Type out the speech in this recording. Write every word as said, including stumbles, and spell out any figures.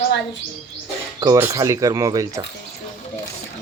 Cover खाली कर मोबाईलचा.